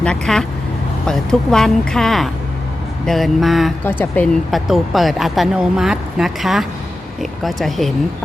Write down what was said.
นะคะ เปิดทุกวันค่ะ เดินมาก็จะเป็นประตูเปิดอัตโนมัตินะคะ ก็จะเห็น